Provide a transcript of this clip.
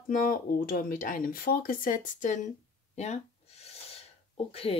Oder mit einem Vorgesetzten, ja. Okay.